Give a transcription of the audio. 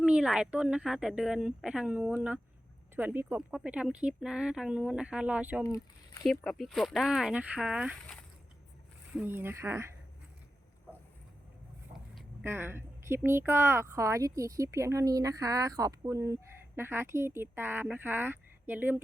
มีหลายต้นนะคะ แต่เดินไปทางนู้นเนาะ ส่วนพี่กบก็ไปทำคลิปนะทางนู้นนะคะ รอชมคลิปกับพี่กบได้นะคะ นี่นะคะ คลิปนี้ก็ขอยุติคลิปเพียงเท่านี้นะคะ ขอบคุณนะคะที่ติดตามนะคะ อย่าลืม